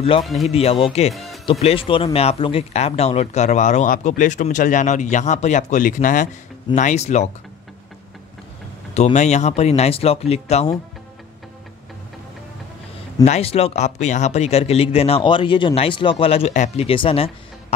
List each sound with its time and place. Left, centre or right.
0.2 s speech: centre
0.5 s speech: left
1.1 s music: centre
1.4 s speech: left
8.9 s speech: left
13.2 s speech: left